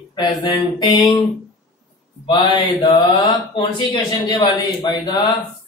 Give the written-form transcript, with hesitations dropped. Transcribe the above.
Representing by the कौन सी equation जे वाली, bye the.